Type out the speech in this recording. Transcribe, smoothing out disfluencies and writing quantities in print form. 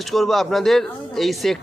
করবো আপনাদের এই।